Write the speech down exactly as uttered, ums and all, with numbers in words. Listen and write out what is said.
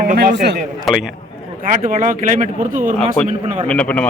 காளைங்க. காட்டு வளம், கிளைமேட் பொறுத்து ஒரு மாதம் மின் பண்ண வரலாம். முன்ன பின்ன.